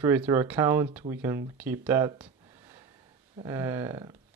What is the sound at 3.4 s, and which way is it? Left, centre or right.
Speech, centre.